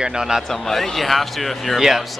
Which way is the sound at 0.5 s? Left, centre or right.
Centre.